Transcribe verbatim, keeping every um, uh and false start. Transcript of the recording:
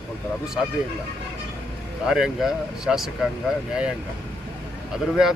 ಅಂತಾರೆ. ಅದು ಸಾಧ್ಯ ಇಲ್ಲ. ಕಾರ್ಯಾಂಗ, ಶಾಸಕಾಂಗ, ನ್ಯಾಯಾಂಗ ಅದರದೇ ಆದ.